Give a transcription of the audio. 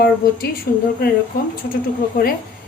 বরবটি সুন্দর করে এরকম ছোট টুকরো করে।